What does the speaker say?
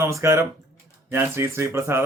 നമസ്കാരം. ഞാൻ ശ്രീ ശ്രീപ്രസാദ്.